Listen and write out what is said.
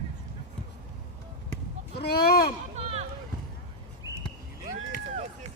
Ром!